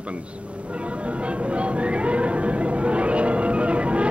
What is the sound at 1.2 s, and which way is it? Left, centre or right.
Music, right.